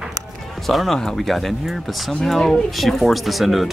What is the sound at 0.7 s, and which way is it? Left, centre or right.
Speech, centre.